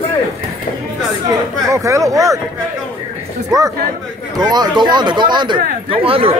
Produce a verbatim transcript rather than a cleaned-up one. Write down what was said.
Come on, Caleb, work. Work. Go on, go under, go under, go under.